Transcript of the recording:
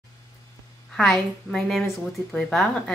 Hi, my name is Ruti Pribar,